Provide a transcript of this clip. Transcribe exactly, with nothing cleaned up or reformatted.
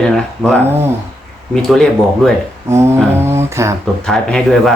นะว่า อ๋อ มีตัวเลขบอกด้วย อ๋อครับ ตบท้ายไปให้ด้วยว่า